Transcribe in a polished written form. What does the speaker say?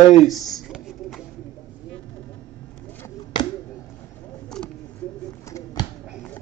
Base.